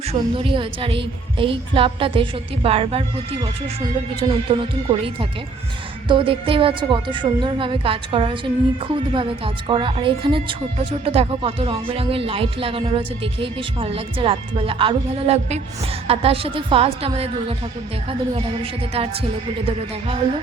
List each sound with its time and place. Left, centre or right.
0.1 s speech: right
4.2 s speech: right
18.3 s speech: right